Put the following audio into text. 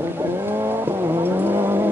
(no speech)